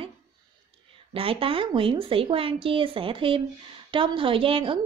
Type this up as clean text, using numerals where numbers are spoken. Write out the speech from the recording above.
Đại tá Nguyễn Sĩ Quang chia sẻ thêm, trong thời gian ứng